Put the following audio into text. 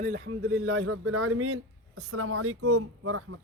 আলহামদুলিল্লাহি রাব্বিল আলামিন। আসসালামু আলাইকুম ওয়া রাহমাতুল্লাহ।